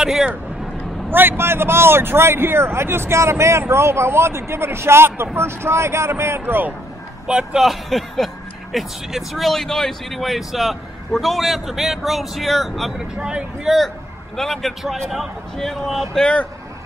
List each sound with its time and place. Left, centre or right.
0.0 s speech: centre
1.1 s speech: right
6.4 s speech: right
7.5 s speech: centre
13.1 s speech: centre
14.3 s speech: centre